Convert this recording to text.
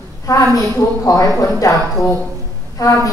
ถ้ามีทุกข์ขอให้พ้นจากทุกข์ถ้ามี